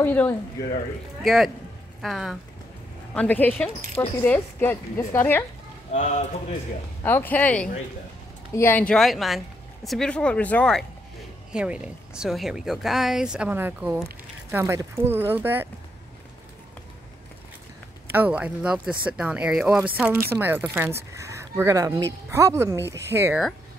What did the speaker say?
How are you doing? Good, how are you? Good. On vacation for a few days? Good. Just got here? A couple days ago. Okay. Great, though. Yeah, enjoy it, man. It's a beautiful resort. Here we go. So here we go, guys. I'm gonna go down by the pool a little bit. Oh, I love this sit down area. Oh, I was telling some of my other friends we're gonna probably meet here.